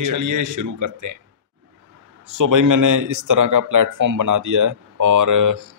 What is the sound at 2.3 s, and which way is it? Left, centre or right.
Speech, right.